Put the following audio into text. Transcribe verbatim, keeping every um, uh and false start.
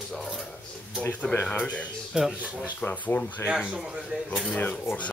Dichter bij huis. Ja. Dus, dus qua vormgeving wat meer.